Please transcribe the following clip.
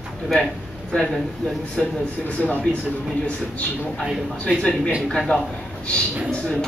对不对？在人生的这个生老病死里面，就是喜怒哀乐嘛。所以这里面你看到喜字嘛。